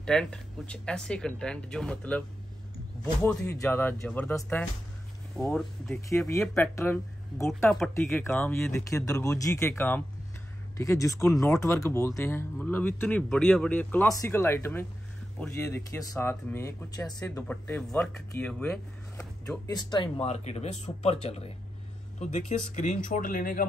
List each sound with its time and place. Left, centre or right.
0.0 s speech: centre
3.3 s speech: centre; by 23.6 s left